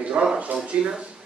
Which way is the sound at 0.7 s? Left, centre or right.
Right.